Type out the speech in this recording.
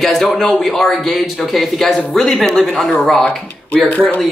You guys don't know, we are engaged, okay? If you guys have really been living under a rock, we are currently